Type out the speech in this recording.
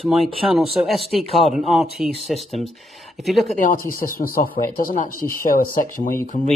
To my channel. So SD card and RT Systems. If you look at the RT Systems software, it doesn't actually show a section where you can read.